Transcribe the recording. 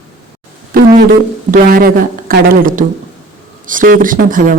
പിന്നീട് ദ്വാരക കടലെടുത്തു. ശ്രീകൃഷ്ണ ഭഗവാൻ.